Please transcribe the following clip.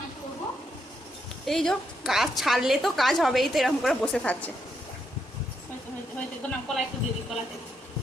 এই যে কাজ ছাড়লে তো কাজ হবেই, তো এরকম করে বসে থাকছে। হয়েছে হয়েছে হয়েছে, না কলা একটু দিয়ে দিই কলাতে।